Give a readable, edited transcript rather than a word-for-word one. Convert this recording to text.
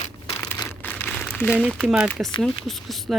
Benetti markasının kuskusları.